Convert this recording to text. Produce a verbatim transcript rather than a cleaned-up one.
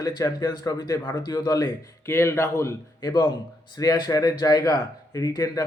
Champions ট্রফিতে ভারতীয় দলে কে এল রাহুল এবং শ্রেয়াস আয়ারের জায়গা রিটেন।